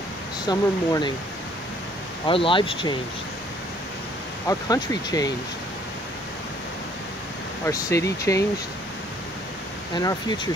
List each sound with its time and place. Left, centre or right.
0.5 s speech: centre
2.2 s speech: left
4.5 s speech: centre
7.6 s speech: centre
9.9 s speech: centre